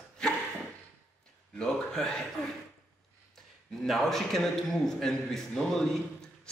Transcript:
Lock her head. Now she cannot move and breathe normally.